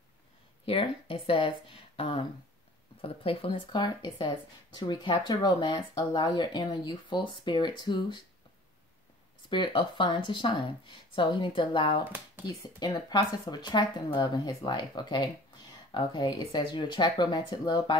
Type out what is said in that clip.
Here it says, for the playfulness card, it says, to recapture romance, allow your inner youthful spirit of fun to shine. So he needs to allow, he's in the process of attracting love in his life, okay? Okay, it says you attract romantic love by